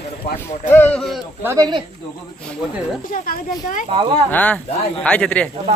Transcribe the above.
हा, हाय छत्री.